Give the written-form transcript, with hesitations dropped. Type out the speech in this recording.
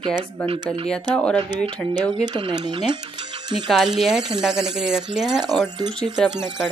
Gas बंद कर लिया था। और अब ये ठंडे हो गए तो मैंने इन्हें निकाल लिया है, ठंडा करने के लिए रख लिया है। और दूसरी तरफ मैं